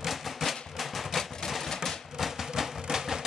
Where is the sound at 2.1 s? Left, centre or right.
Centre.